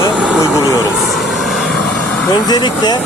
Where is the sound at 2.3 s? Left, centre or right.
Left.